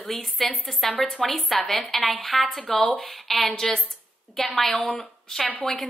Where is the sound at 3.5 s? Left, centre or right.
Centre.